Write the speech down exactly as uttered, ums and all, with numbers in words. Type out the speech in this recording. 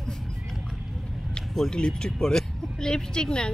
Poultry lipstick পরে। Lipstick না।